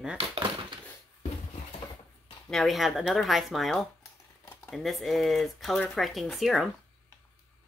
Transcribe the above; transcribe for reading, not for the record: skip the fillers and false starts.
That. Now we have another Hismile, and this is Color Correcting Serum.